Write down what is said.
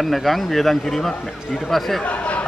ගන්නකම් වියදම් කිරීමක් නෑ. ඊට පස්සේ.